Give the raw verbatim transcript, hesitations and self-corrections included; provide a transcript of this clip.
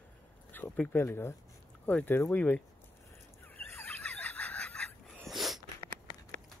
It's got a big belly though. Oh, he did a wee wee.